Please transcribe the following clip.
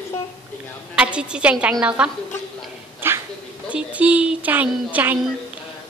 À chi chi chanh chanh nào con? Chi chi chanh chanh.